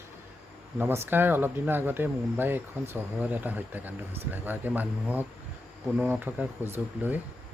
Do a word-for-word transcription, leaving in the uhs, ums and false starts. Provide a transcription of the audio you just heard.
নমস্কাৰ, অলপ দিনৰ আগতে মুম্বাই এখন চহৰত এটা হত্যাকাণ্ড হৈছিলে। এগৰাকী মানুহক কোনো নথকাৰ সুযোগ লৈ।